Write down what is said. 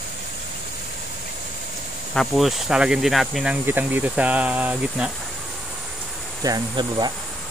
Tapos lalagyan din natin ng gitang dito sa gitna. Yan, sa baba.